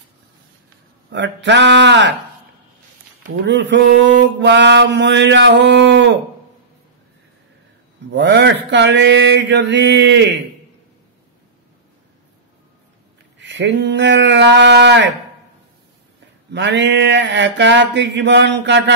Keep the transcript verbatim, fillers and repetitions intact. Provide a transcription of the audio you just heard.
অর্থাৎ পুরুষ হোক বা মহিলা হোক, বয়সকালে যদি সিঙ্গেল লাইফ মানে একাকী জীবন কাটা।